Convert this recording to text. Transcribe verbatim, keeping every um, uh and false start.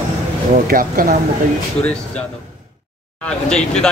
Okay, आपका नाम बताइए. सुरेश जाधव. म्हणजे इथली.